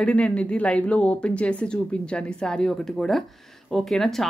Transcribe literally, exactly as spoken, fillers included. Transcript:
నేను ఇది లైవ్లో ఓపెన్ చేసి చూపించాను ఈ శారీ ఒకటి కూడా, ఓకేనా.